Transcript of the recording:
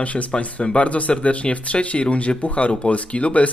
Się z Państwem bardzo serdecznie w trzeciej rundzie Pucharu Polski. Lubelski.